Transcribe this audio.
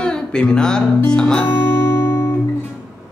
B minor sama.